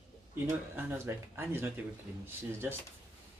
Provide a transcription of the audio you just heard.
You know, and I was like, Annie is not a weakling. She's just